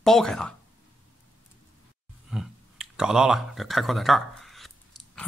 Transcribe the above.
剥开它。找到了，这开口在这儿。